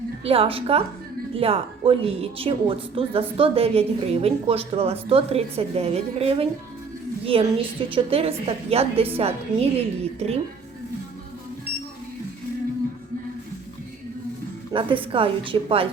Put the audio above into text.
Пляшка для олії чи оцту за 109 гривень, коштувала 139 гривень, ємністю 450 мл. Натискаючи пальчиком.